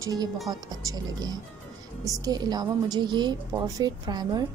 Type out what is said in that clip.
ये बहुत अच्छे लगे हैं। इसके अलावा मुझे ये परफेक्ट प्राइमर।